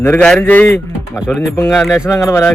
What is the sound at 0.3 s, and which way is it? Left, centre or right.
Speech, left.